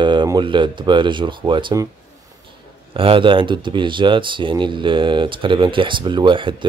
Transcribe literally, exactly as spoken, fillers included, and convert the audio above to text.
مول الدبالج والخواتم. هذا عنده الدبيلجات، يعني تقريبا كيحسب الواحد.